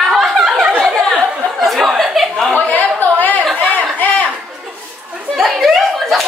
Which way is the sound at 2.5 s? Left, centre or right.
Left.